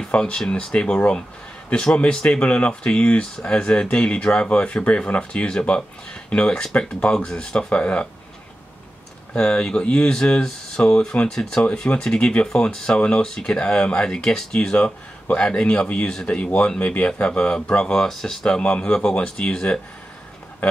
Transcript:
Function and stable ROM. This ROM is stable enough to use as a daily driver if you're brave enough to use it, but you know, expect bugs and stuff like that. You got users, so if you wanted to give your phone to someone else, you could add a guest user or add any other user that you want. Maybe if you have a brother, sister, mom, whoever wants to use it.